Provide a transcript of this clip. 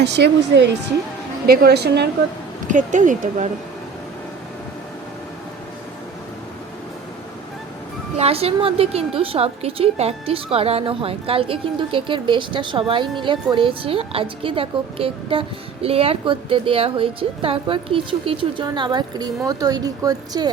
সে বুঝতে পেরেছি, ডেকোরেশনের ক্ষেত্রেও দিতে পারো। ক্লাসের মধ্যে কিন্তু সব কিছুই প্র্যাকটিস করানো হয়। কালকে কিন্তু কেকের বেসটা সবাই মিলে করেছে। আজকে দেখো কেকটা লেয়ার করতে দেয়া হয়েছে। তারপর কিছু কিছু জন আবার ক্রিমও তৈরি করছে।